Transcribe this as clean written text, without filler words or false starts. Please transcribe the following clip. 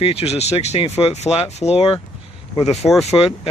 Features a 16-foot flat floor with a 4-foot